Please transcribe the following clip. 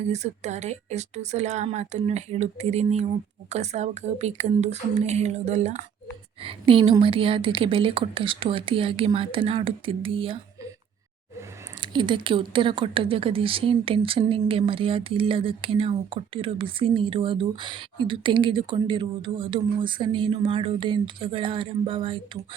ನಗಿಸುತ್ತಾರೆ. ಎಷ್ಟು ಸಲ ಆ ಮಾತನ್ನು ಹೇಳುತ್ತೀರಿ ನೀವು ಫೋಕಸ್ ಆಗಬೇಕೆಂದು ಸುಮ್ನೆ ಹೇಳೋದಲ್ಲ. ನೀನು ಮರ್ಯಾದೆಗೆ ಬೆಲೆ ಕೊಟ್ಟಷ್ಟು ಅತಿಯಾಗಿ ಮಾತನಾಡುತ್ತಿದ್ದೀಯ. ಇದಕ್ಕೆ ಉತ್ತರ ಕೊಟ್ಟ ಜಗದೀಶ್, ಏನ್ ಟೆನ್ಷನ್ ನಿಂಗೆ ಮರ್ಯಾದೆ ಇಲ್ಲದಕ್ಕೆ ನಾವು ಕೊಟ್ಟಿರೋ ಬಿಸಿ ನೀರು ಅದು ಇದು ತೆಗೆದುಕೊಂಡಿರುವುದು ಅದು ಮೋಸ ನೀನು ಮಾಡೋದು ಎಂದು ಜಗಳ ಆರಂಭವಾಯಿತು.